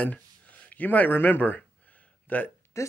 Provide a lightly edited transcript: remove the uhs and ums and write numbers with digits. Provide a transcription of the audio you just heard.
You might remember that this